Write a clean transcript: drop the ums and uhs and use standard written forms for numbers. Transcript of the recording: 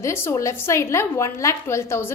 So left சைடில் 1,12,000.